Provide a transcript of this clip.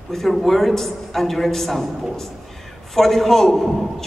With your words and your examples, for the hope.